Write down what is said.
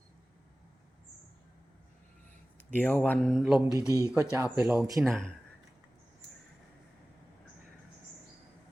เดี๋ยววันลมดีๆก็จะเอาไปลองที่นา